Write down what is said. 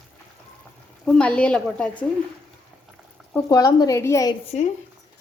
இப்போ மல்லி இலை போட்டாச்சு. இப்போ குழம்பு ரெடி ஆயிடுச்சு.